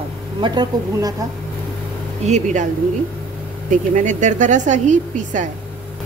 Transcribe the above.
मटर को भूना था ये भी डाल दूंगी। देखिए मैंने दरदरा सा ही पीसा है।